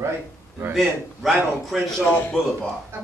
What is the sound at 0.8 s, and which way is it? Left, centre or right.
A man's voice, centre.